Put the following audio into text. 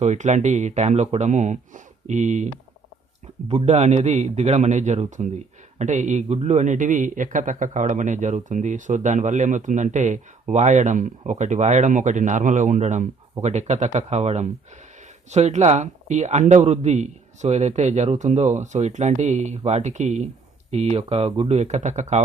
So ఇట్లాంటి టైంలో కూడా ఈ బుడ్డ అనేది దిగడం అనేది జరుగుతుంది. అంటే ఈ గుడ్లు అనేటివి ఎక్కతక్క కావడం అనేది జరుగుతుంది. సో దానివల్ల ఏమవుతుందంటే వాయడం ఒకటి నార్మల్గా ఉండడం, ఒకటి ఎక్కతక్క కావడం. సో ఇట్లా ఈ అండవృద్ధి సో ఏదైతే జరుగుతుందో సో ఇట్లాంటి వాటికి ఈ యొక్క గుడ్డు ఎక్కతక్క.